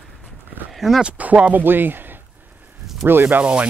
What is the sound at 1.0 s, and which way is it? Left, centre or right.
Speech, right.